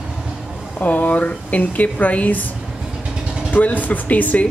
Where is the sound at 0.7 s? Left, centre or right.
Left.